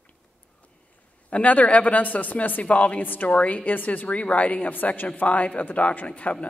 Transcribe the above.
Another evidence of Smith's evolving story is his rewriting of Section 5 of the Doctrine and Covenants.